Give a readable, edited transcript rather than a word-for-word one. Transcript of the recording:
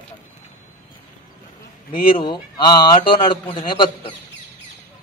మీరు ఆ ఆటో నడుపుకుంటూనే బతుకుతారు.